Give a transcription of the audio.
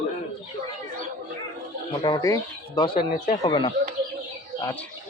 মোটামুটি 10-এর নিচে হবে না। আচ্ছা।